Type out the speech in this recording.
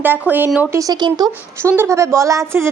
দেখো, এই নোটিশে কিন্তু সুন্দরভাবে বলা আছে যে।